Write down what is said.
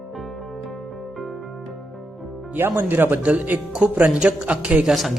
या मंदिराबद्दल एक खूप रंजक आख्यायिका सांगितली.